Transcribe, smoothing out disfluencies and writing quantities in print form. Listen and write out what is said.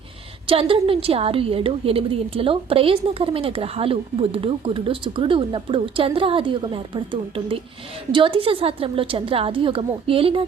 చంద్రుడి నుంచి 6, 7, 8 ఇంట్లలో ప్రయోజనకరమైన గ్రహాలు బుధుడు, గురుడు, శుక్రుడు ఉన్నప్పుడు చంద్ర ఆదియోగం ఏర్పడుతూ ఉంటుంది. జ్యోతిష శాస్త్రంలో చంద్ర ఆదియోగము ఏలినాటి